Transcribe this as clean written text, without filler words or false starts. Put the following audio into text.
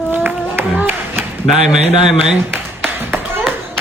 ได้ไหมได้ไหม